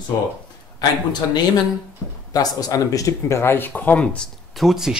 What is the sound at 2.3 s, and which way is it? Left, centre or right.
Speech, left.